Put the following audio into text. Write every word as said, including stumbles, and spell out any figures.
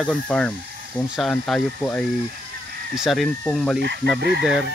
Dragon Farm, kung saan tayo po ay isa rin pong maliit na breeder.